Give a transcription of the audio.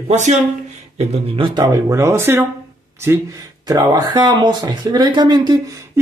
Ecuación en donde no estaba igualado a 0, ¿sí? Trabajamos algebraicamente y